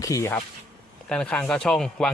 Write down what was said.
ขี่ครับ ด้านข้างก็ช่องวาง